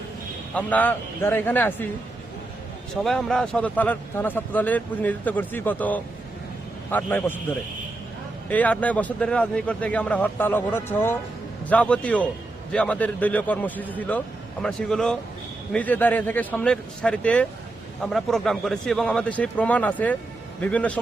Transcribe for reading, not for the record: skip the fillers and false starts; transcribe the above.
আমরা যারা এখানে আছি সবাই আমরা সদর থানা ছাত্র দলের প্রতিনিধিত্ব করছি গত 8-9 বছর ধরে। এই 8-9 বছর ধরে রাজনীতি করতে গিয়ে আমরা হরতাল, অবরোধ সহ যাবতীয় যে আমাদের দলীয় কর্মসূচি ছিল, আমরা সেগুলো নিজে দাঁড়িয়ে থেকে সামনের সারিতে আমরা প্রোগ্রাম করেছি এবং আমাদের সেই প্রমাণ আছে বিভিন্ন।